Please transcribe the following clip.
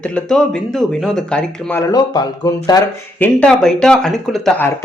మిత్రులతో విందు వినోద కార్యక్రమాలలో పాల్గొంటారు. ఇంటా బయట అనుకూలత.